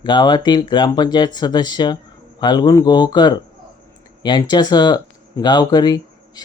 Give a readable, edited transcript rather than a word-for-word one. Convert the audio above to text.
गावातील ग्रामपंचायत सदस्य फाल्गुन गोहकर यांच्यासह गावकरी.